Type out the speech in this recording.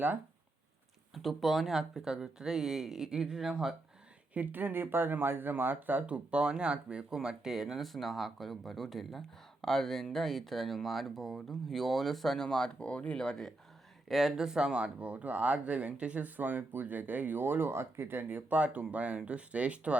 ತುಪ್ಪವನ್ನೇ ಹಾಕಬೇಕಾಗುತ್ತದೆ. ಈ ರೀತಿ ನಾವು ಹಿಟ್ಟಿನ ದೀಪಾರಾಧನೆ ಮಾಡಿದರೆ ಮಾತ್ರ ತುಪ್ಪವನ್ನೇ ಹಾಕಬೇಕು, ಮತ್ತು ಏನನ್ನು ಸಹ ನಾವು ಹಾಕಲು ಬರುವುದಿಲ್ಲ. ಆದ್ದರಿಂದ ಈ ಥರ ನೀವು ಮಾಡಬಹುದು. 7 ಸಹ ಮಾಡ್ಬೋದು, ಇಲ್ಲವಾದರೆ 2 ಸಹ ಮಾಡ್ಬೋದು. ಆದರೆ ವೆಂಕಟೇಶ್ವರ ಸ್ವಾಮಿ ಪೂಜೆಗೆ 7 ಅಕ್ಕಿ ಹಿಟ್ಟಿನ ದೀಪ ತುಂಬಾ ಶ್ರೇಷ್ಠ.